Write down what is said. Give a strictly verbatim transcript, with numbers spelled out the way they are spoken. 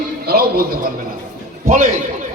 তারাও বলতে পারবে না। ফলে।